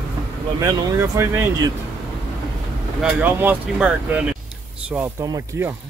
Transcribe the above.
Pelo menos um já foi vendido. Já já eu mostro embarcando. Pessoal, tamo aqui, ó.